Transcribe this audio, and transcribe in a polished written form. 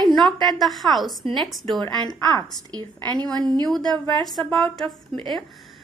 I knocked at the house next door and asked if anyone knew the whereabouts of.